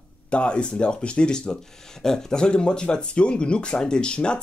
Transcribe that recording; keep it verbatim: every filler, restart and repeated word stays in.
da ist und der auch bestätigt wird. Äh, das sollte Motivation genug sein, den Schmerz